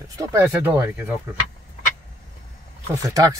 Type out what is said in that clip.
150 долари ќе заокружам. Со се такси.